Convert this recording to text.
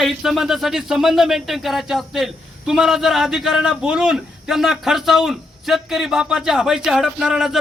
हितसंबंधासाठी संबंध मेंटेन करायचे असतील, तुम्हाला जर अधिकाऱ्यांना बोलून त्यांना खडसावून शेतकरी बापाच्या पैसे हडपणाऱ्यांना जर.